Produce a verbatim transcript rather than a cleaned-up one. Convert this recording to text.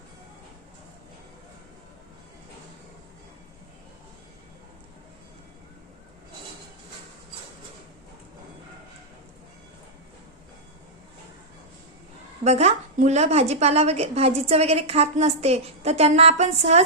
बघा, मुलं भाजीपाला वगैरे भाजीचं वगैरे खात नसते, तर त्यांना आपण सहज.